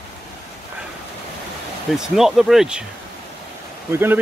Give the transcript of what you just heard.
It's not the bridge. We're going to be